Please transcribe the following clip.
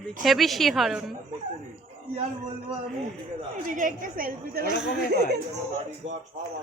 Heavy শিহরণ। এদিকে একটা সেলফি।